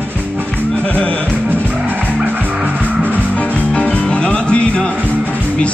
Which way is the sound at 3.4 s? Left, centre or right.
Left.